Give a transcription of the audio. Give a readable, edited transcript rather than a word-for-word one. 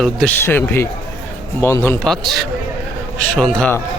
উদ্দেশ্যে এমভি বন্ধন 5 সন্ধ্যা।